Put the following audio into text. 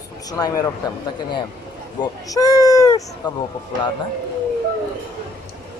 Przynajmniej rok temu, takie nie wiem, było szysz, to było popularne.